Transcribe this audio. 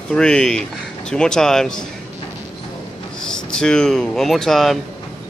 3, 2 more times. 2, one more time.